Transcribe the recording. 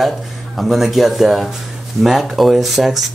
I'm gonna get the Mac OS X.